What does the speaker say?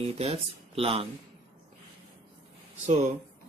It as long. So.